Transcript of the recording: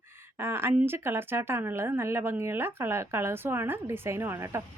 5 colour ചാർട്ടാണുള്ളത്. നല്ല ഭംഗിയുള്ള കളേഴ്സുമാണ് ഡിസൈനുമാണ് കേട്ടോ.